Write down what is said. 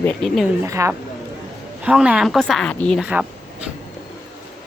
เวทนิดนึงนะครับ ห้องน้ำก็สะอาดดีนะครับ